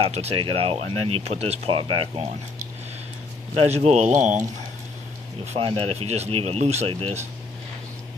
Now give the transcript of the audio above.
Have to take it out, and then you put this part back on. But as you go along, you'll find that if you just leave it loose like this,